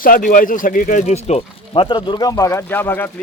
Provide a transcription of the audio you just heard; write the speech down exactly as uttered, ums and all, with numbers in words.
उत्साह दिवाळीचा सगळीकडे दिसतो, मात्र दुर्गम भागात, ज्या भागात.